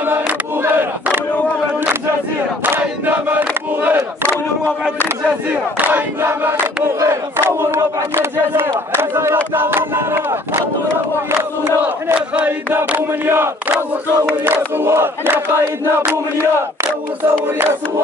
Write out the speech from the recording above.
ما نبو غيره، صوروا وابعد للجزيرة، قايدنا ما نبو غيره، صور وابعد للجزيرة، قايدنا ما نبو غيره، صور وابعد للجزيرة، جزيرتنا والنار، صور روح يا ثوار، إحنا قايدنا أبو مليار، صور صور يا ثوار، إحنا قايدنا أبو مليار، صور صور يا ثوار.